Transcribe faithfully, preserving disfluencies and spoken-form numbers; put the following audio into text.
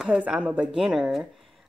Because I'm a beginner,